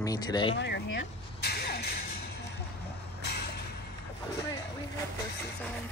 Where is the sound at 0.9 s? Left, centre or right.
Left.